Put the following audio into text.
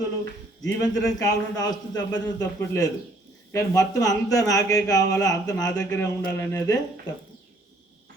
జీవించడానికి కావాలంటే ఆస్తులు సంపాదించడం తప్పట్లేదు, కానీ మొత్తం అంతా నాకే కావాలా, అంతా నా దగ్గరే ఉండాలనేదే తప్పు.